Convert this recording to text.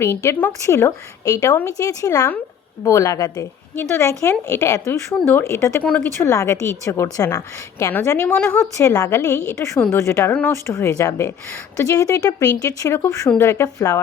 Printed mug ছিল, এইটাও আমি চেয়েছিলাম বো লাগাতে, কিন্তু দেখেন এটা এতই সুন্দর, এটাতে কোনো কিছু লাগাতে ইচ্ছে করছে না। কেন জানি মনে হচ্ছে লাগালেই এটা সৌন্দর্যটা আরও নষ্ট হয়ে যাবে। তো যেহেতু এটা প্রিন্টেড ছিল, খুব সুন্দর একটা ফ্লাওয়ার।